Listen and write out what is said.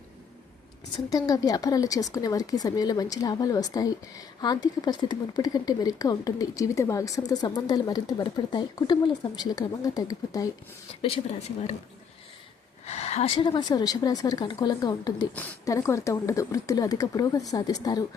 సొంతంగా వ్యాపారాలు చేసుకునే వారికి ఈ సమయంలో మంచి లాభాలు వస్తాయి. ఆర్థిక పరిస్థితి మునుపటి కంటే మెరుగ్గా ఉంటుంది. జీవిత భాగస్వామితో సంబంధాలు మరింత బలపడతాయి. కుటుంబంలో సమస్యలు క్రమంగా తగ్గిపోతాయి. వృషభ రాశి వారు. ఆషాఢ మాసం వృషభ రాశి వారికి అనుకూలంగా ఉంటుంది. ధన కొరత ఉండదు. వృత్తిలో అధిక పురోగతి సాధిస్తారు.